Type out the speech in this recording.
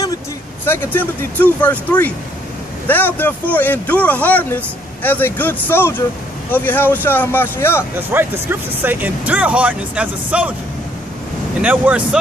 2 Timothy 2 verse 3. Thou therefore endure hardness as a good soldier of Yahawashi HaMashiach. That's right. The scriptures say endure hardness as a soldier. And that word